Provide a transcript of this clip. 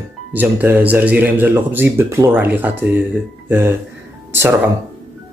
እዚኦም ተዘርዚሮም ዘለኹ እዚ ብ plural ኢኻ ትሰርሖም።